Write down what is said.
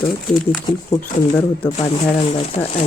ते देखील खूप सुंदर होतं पांढऱ्या रंगाचं.